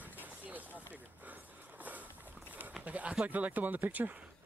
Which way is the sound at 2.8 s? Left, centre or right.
Right.